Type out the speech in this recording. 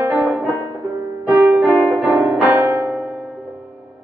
(no speech)